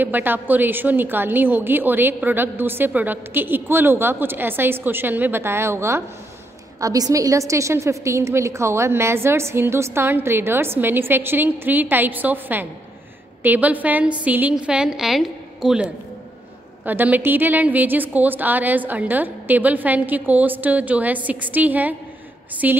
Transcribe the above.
But आपको ratio निकालनी होगी और एक प्रोडक्ट दूसरे प्रोडक्ट के इक्वल होगा, कुछ ऐसा इस क्वेश्चन में बताया होगा। अब इसमें इलस्ट्रेशन 15 में लिखा हुआ है, Messrs Hindustan Traders manufacturing 3 types of fan, table fan, ceiling fan and cooler. The material and wages cost are as under. Table fan की कॉस्ट जो है 60 है, सीलिंग